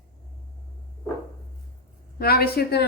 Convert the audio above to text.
ആവശ്യത്തിന്.